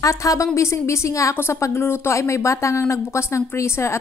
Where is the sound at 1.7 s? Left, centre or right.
Left.